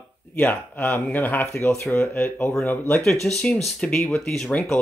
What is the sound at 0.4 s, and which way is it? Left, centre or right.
Speech, left.